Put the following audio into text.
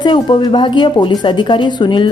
उपविभागीय पोलीस अधिकारी सुनील.